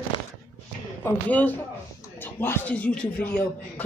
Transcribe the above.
Or views to watch this YouTube video.